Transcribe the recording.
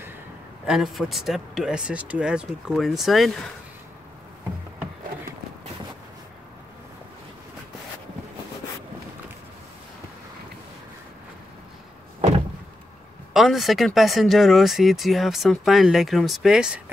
and a footstep to assist you as we go inside. On the second passenger row seats, you have some fine legroom space.